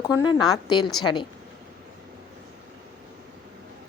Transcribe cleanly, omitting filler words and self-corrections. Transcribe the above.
না তেল ছাড়ে।